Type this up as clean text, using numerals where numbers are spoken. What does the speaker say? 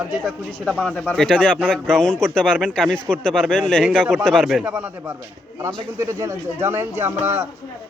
যেটা খুশি সেটা বানাতে পারবেন। এটা দিয়ে আপনারা গ্রাউন্ড করতে পারবেন, কামিজ করতে পারবেন, লেহেঙ্গা করতে পারবেন। সেটা বানাতে পারবেন। আর আপনি কিন্তু এটা জানেন যে আমরা